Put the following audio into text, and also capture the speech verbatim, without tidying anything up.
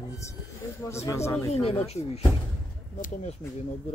Związanych. Rozumiem oczywiście. Natomiast mówię, no.